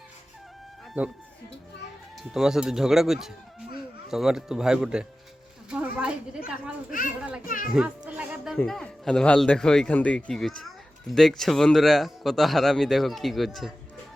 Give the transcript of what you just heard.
তোমার সাথে ঝগড়া করছে? তোমার তো ভাই বটে। আমার ভাই যেটা আমার সাথে ঝগড়া লাগছে, তোমার সাথে লাগার দরকার। আর ভালো দেখো এখান থেকে কি করছে। দেখছো বন্ধুরা কত হারামি, দেখো কি করছে।